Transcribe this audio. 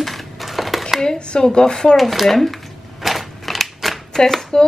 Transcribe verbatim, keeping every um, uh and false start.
Okay, so we got four of them. Tesco.